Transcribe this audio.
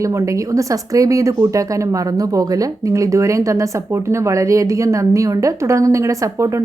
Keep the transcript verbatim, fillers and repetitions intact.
ഉണ്ടെങ്കിൽ ഒന്ന് സബ്സ്ക്രൈബ് ചെയ്ത് കൂട്ടാക്കാനും മറന്നു പോകല്. നിങ്ങൾ ഇതുവരെയും തന്ന സപ്പോർട്ടിന് വളരെയധികം നന്ദിയുണ്ട്. തുടർന്ന് നിങ്ങളുടെ സപ്പോർട്ട്.